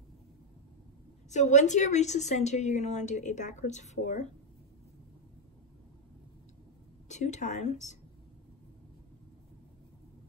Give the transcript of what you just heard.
So once you have reached the center, you're going to want to do a backwards 4 2 times.